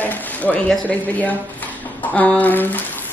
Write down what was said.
Or in yesterday's video.